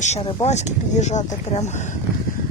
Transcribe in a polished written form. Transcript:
Ще Рибацьке під'їжджати прямо.